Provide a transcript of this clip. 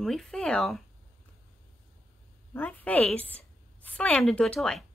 We fail. My face slammed into a toy.